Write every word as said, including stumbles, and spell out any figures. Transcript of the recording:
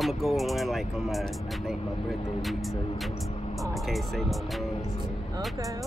I'm gonna go on one like on my, I think my birthday week, so you know, I can't say no names. So. Okay.